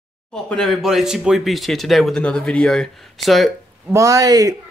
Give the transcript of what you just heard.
Poppin' everybody, it's your boy Beast here today with another video. So, my